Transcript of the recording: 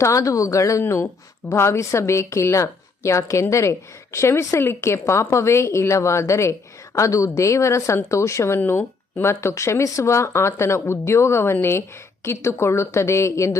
ಮುಂತಾದವುಗಳನ್ನು ಭಾವಿಸಬೇಕಿಲ್ಲ. ಯಾಕೆಂದರೆ ಕ್ಷಮಿಸಲಿಕ್ಕೆ ಪಾಪವೇ ಇಲ್ಲವಾದರೆ ಅದು ದೇವರ ಸಂತೋಷವನ್ನು ಮತ್ತು ಕ್ಷಮಿಸುವ ಆತನ ಉದ್ಯೋಗವನ್ನೇ ಕಿತ್ತುಕೊಳ್ಳುತ್ತದೆ ಎಂದು.